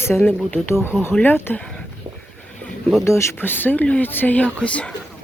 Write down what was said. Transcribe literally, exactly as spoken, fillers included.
Я не буду довго гуляти, бо дощ посилюється якось.